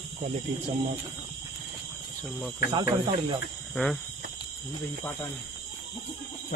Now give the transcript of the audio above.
Quality, चमक. चमक. चालताना काढून द्या. हं? ही पाटाने.